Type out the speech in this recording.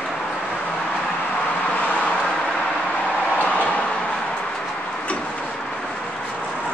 (no speech)